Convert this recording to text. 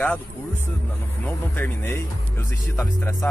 Do curso, não terminei, eu desisti, estava estressado.